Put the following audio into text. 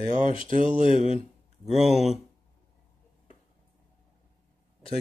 They are still living, growing. Take